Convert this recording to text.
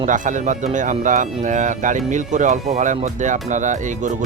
রাখালের মাধ্যমে আমরা গাড়ি মিল করে অল্প ভাড়ার মধ্যে আপনারা এই গরুগুলো।